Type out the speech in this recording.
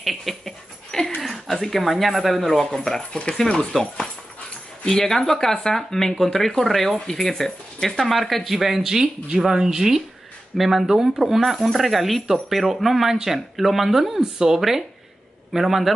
Así que mañana tal vez me lo voy a comprar, porque sí me gustó. Y llegando a casa me encontré el correo y fíjense, esta marca Givenchy me mandó un regalito, pero no manchen, lo mandó en un sobre. Me lo mandaron.